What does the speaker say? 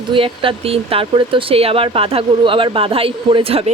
দুই একটা দিন, তারপরে তো সেই আবার বাঁধা গরু আবার বাধাই পড়ে যাবে।